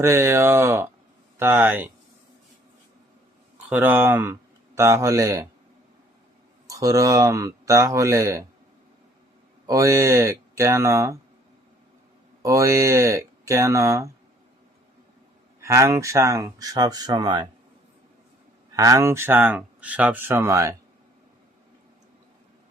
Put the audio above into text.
ক্রেয় তাই। খরম তাহলে, খরম তাহলে। ওয়ে কেন, ওয়ে কেন। হাংসাং সবসময়, হাংসাং সবসময়।